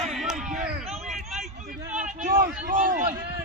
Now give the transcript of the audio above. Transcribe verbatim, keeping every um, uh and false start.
George, go!